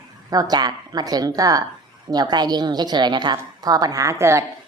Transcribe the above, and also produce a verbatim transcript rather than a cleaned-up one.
นอกจากมาถึงก็เหนี่ยวไกยิงเฉยๆนะครับ พอปัญหาเกิด